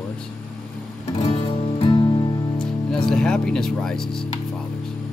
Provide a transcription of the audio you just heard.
And as the happiness rises in fathers,